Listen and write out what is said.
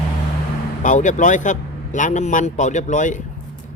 เป่าเรียบร้อยครับ ล้างน้ำมันเป่าเรียบร้อย